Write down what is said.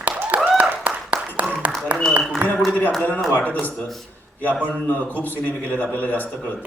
कारण कुठे ना कुठेतरी आपल्याला ना वाटत असतं की आपण खूप सिनेमे केलेत, आपल्याला जास्त कळतं.